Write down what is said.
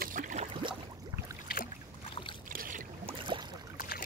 (no speech)